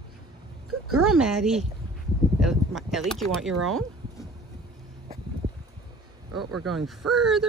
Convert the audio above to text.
Good girl, Maddie. Ellie, do you want your own? Oh, we're going further.